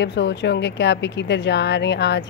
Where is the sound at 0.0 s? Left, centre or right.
Left.